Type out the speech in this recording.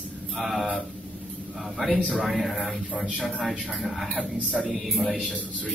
My name is Ryan and I'm from Shanghai, China. I have been studying in Malaysia for 3